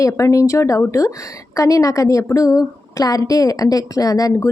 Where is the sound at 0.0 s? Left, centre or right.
Left.